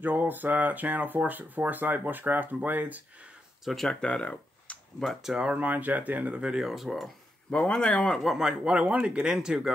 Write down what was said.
Joel's channel, Foresight Bushcraft and Blades. So check that out. But I'll remind you at the end of the video as well. But one thing what I wanted to get into,